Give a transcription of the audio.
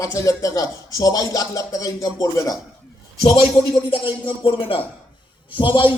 5,000 টাকা। সবাই লাখ লাখ টাকা ইনকাম করবে না, সবাই কোটি কোটি টাকা ইনকাম করবে না, সবাই।